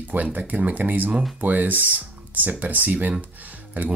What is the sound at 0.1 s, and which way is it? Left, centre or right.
Speech, right.